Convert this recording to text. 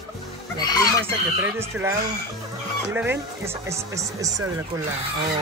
La pluma esta que trae de este lado. ¿Sí la ven? Es esa de la cola.